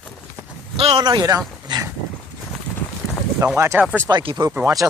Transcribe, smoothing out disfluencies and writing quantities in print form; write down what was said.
Oh, no, you don't. Don't watch out for spiky poop and watch out.